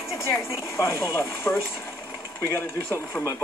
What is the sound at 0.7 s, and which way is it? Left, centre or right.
Speech, left.